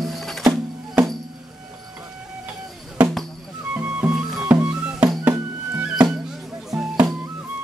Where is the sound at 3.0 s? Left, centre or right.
Centre.